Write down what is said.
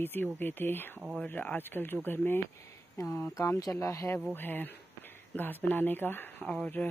Busy हो गए थे और आजकल जो घर में काम चल रहा है वो है घास बनाने का। और।